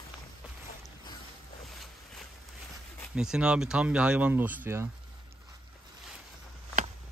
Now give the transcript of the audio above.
Metin abi tam bir hayvan dostu ya.